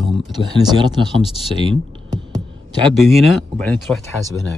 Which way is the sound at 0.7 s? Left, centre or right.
Centre.